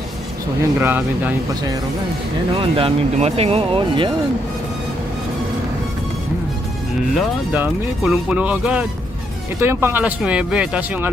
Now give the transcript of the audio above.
So ayan, grabe daming pasahero guys. Ayan oh, ang daming dumating oh, yan. Ala, dami, punong-puno agad. Ito yung pang alas 9, tapos yung